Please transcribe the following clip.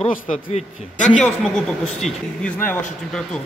Просто ответьте. Как я вас могу пропустить, не зная вашу температуру?